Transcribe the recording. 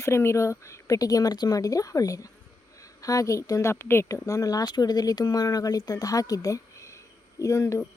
Frame ಇರೋ ಪೆಟ್ಟಿಗೆ merge ಮಾಡಿದರೆ ಒಳ್ಳೆಯದು. ಹಾಗೆ ಇದೊಂದು ಅಪ್ಡೇಟು. ನಾನು ಲಾಸ್ಟ್ ವೀಡಿಯೋದಲ್ಲಿ ತುಂಬ ನೊಣಗಳಿತ್ತಂತ ಹಾಕಿದ್ದೆ. ಇದೊಂದು.